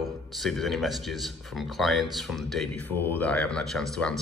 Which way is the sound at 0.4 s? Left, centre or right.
Centre.